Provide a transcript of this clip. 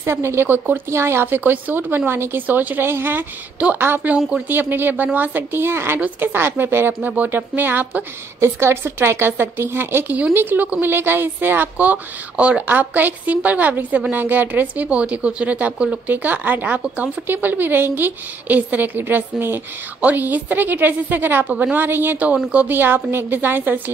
से अपने लिए कोई कुर्तियाँ या फिर कोई सूट बनवाने की सोच रहे हैं तो आप लॉन्ग कुर्ती अपने लिए बनवा सकती हैं एंड उसके साथ में पेयरअप में बॉटम में आप स्कर्ट्स ट्राई कर सकती हैं। एक यूनिक लुक मिलेगा इससे आपको और आपका एक सिंपल फैब्रिक से बनाया गया ड्रेस भी बहुत ही खूबसूरत आपको लुक देगा एंड आप कंफर्टेबल भी रहेंगी इस तरह की ड्रेस में। और इस तरह की ड्रेसेस अगर आप बनवा रही हैं तो उनको भी आप नेक डिज़ाइन।